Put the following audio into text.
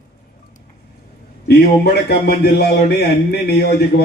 ఈ ఉమ్మడి ఖమ్మం జిల్లాలోని అన్ని నియోజకవర్గాలు.